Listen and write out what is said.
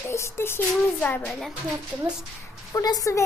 İşte şeyimiz var böyle yaptığımız. Burası.